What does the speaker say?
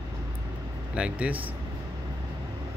Like this.